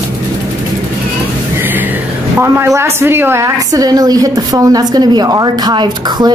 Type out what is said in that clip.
On my last video, I accidentally hit the phone. That's going to be an archived clip.